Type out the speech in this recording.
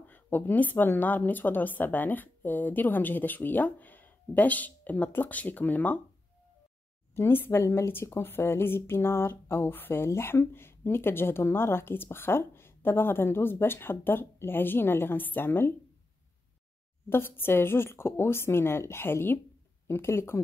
وبالنسبة للنار ملي توضعوا السبانخ ديروها مجهده شوية باش ما تطلقش لكم الماء. بالنسبة للماء اللي تيكون في les épinards أو في اللحم، ملي كتجهدوا النار راه كيتبخر. دابا غادا ندوز باش نحضر العجينة اللي غنستعمل. ضفت جوج الكؤوس من الحليب، يمكن لكم.